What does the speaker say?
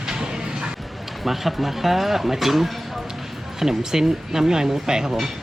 มาครับ มาครับ มาจิ้มขนมเส้นน้ำย่อยเมืองแป้ครับผม